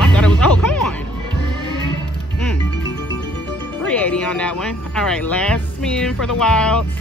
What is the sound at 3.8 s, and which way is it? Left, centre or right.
Speech, centre.